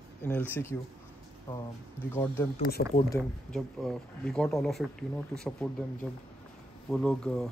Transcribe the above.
In LCQ. We got them to support them जब we got all of it to support them जब वो लोग।